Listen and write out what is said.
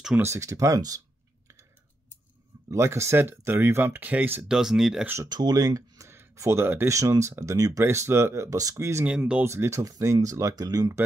£260. Like I said, the revamped case does need extra tooling for the additions, the new bracelet, but squeezing in those little things like the loomed